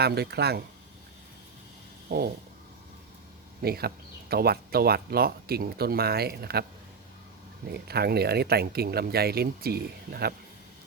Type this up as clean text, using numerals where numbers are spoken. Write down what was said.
ามด้วยคลั่ง โอ้ นี่ครับตวัดตวัดเลาะกิ่งต้นไม้นะครับ นี่ทางเหนือนี่แต่งกิ่งลำไยลิ้นจี่นะครับ